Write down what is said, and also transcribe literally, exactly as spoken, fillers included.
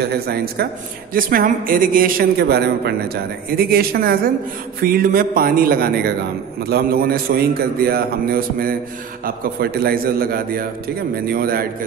है साइंस का, जिसमें हम इरिगेशन के बारे में पढ़ने चाह रहे हैं। Irrigation as in field में पानी लगाने का काम, मतलब हम लोगों ने सोइंग कर दिया, हमने उसमें आपका फर्टिलाइजर लगा दिया, ठीक है, मैन्योर ऐड कर।